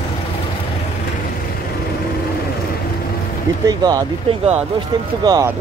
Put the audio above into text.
E tem gado, e tem gado. Hoje tem muito gado.